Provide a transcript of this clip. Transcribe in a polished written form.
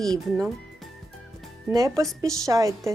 Рівно. Не поспішайте.